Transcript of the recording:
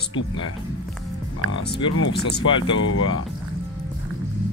Доступная. Свернув с асфальтового.